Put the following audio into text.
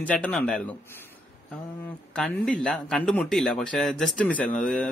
ചേട്ടനുണ്ടായിരുന്നു. കണ്ടില്ല, കണ്ടുമുട്ടിയില്ല, പക്ഷെ just miss ആയിരുന്നു. അത്.